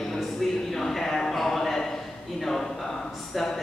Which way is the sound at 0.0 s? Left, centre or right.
Centre.